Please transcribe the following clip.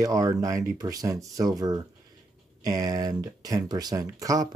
They are 90% silver and 10% copper.